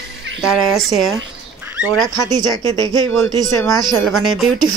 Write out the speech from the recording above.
দাঁড়ায় আছে। তো ওরা খাদিজাকে দেখেই বলতেছে মাশাআল্লাহ, মানে বিউটিফুল।